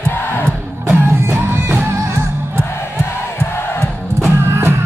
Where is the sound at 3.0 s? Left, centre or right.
Left.